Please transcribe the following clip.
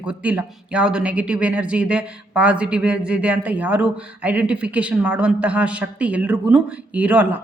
ಗೊತ್ತಿಲ್ಲ. ಯಾವುದು negative energy ಇದೆ, ಪಾಸಿಟಿವ್ ಎನರ್ಜಿ ಇದೆ ಅಂತ ಯಾರು ಐಡೆಂಟಿಫಿಕೇಷನ್ ಮಾಡುವಂತಹ ಶಕ್ತಿ ಎಲ್ರಿಗೂ ಇರೋಲ್ಲ.